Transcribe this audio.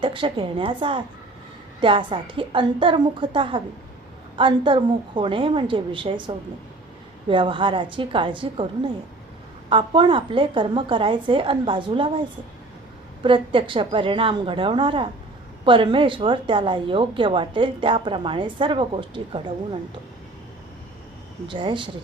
प्रत्यक्ष घेण्याचा आहे. त्यासाठी अंतर्मुखता हवी. अंतर्मुख होणे म्हणजे विषय सोडणे. व्यवहाराची काळजी करू नये. आपण आपले कर्म करायचे आणि बाजूला व्हायचे. प्रत्यक्ष परिणाम घडवणारा परमेश्वर त्याला योग्य वाटेल त्याप्रमाणे सर्व गोष्टी घडवून आणतो. जय श्री.